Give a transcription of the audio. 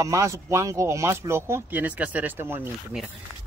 Más guango o más flojo, tienes que hacer este movimiento, mira.